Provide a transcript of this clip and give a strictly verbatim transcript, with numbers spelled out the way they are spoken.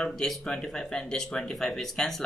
This twenty-five and this twenty-five is cancelled.